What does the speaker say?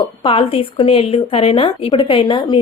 పాలు తీసుకుని వెళ్ళు, సరేనా? ఇప్పటికైనా మీ